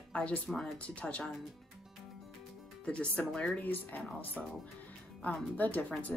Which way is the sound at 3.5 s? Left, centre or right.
Left.